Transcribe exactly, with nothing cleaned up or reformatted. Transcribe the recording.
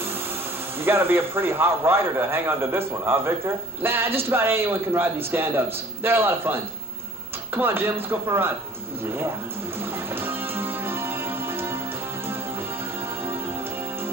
You gotta be a pretty hot rider to hang on to this one, huh, Victor? Nah, just about anyone can ride these stand-ups. They're a lot of fun. Come on, Jim, let's go for a ride. Yeah.